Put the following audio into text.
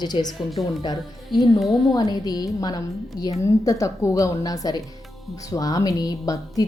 చేసుకుంటూ ఉంటారు. ఈ నోము అనేది మనం ఎంత తక్కువగా ఉన్నా సరే స్వామిని భక్తి.